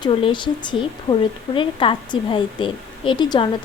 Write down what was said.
চলে এসেছি ফরিদপুরের কাচ্চি ভাইতে। এটি জনতা।